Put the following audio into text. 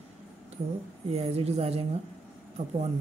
तो ये as it is आ जाएगा अपॉन।